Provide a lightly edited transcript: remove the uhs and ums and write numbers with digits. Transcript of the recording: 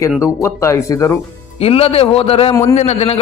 ಎಂದು ಒತ್ತಾಯಿಸಿದರು. ಇಲ್ಲದೆ ಹೋದರೆ ಮುಂದಿನ ದಿನಗಳಲ್ಲಿ.